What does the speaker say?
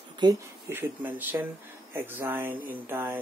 Okay, you should mention exine, intine,